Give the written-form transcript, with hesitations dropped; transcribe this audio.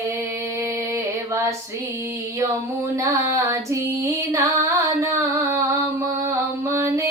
એવા શ્રી યમુનાજીના નામ મને.